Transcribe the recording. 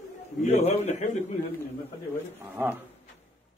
يوها ونحيو لك منها، ما نخليوها لك. اها.